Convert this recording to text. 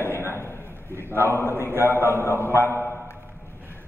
Di tahun ketiga, tahun keempat.